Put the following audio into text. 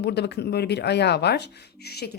Burada bakın böyle bir ayağı var. Şu şekilde.